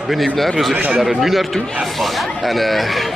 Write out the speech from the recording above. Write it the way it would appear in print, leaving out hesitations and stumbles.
Benieuwd naar, dus ik ga daar nu naartoe. En